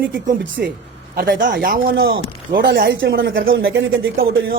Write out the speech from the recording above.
ಇಕ್ಕೊಂಡು ಬಿಡಿಸಿ, ಅರ್ಥ ಆಯ್ತಾ? ಯಾವನೋ ರೋಡಲ್ಲಿ ಆಯಿಲ್ ಚೇಂಜ್ ಮಾಡೋಣ ಕರ್ಕೊಂಡು ಮೆಕ್ಯಾನಿಕ್ ಅಂತ ಇಕ್ಕೊಬಿಟ್ಟು ನೀನು.